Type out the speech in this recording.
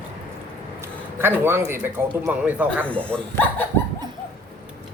ขั้นห่วงสิไปเกาตุ้มมังไม่เศร้าขั้นบอกคน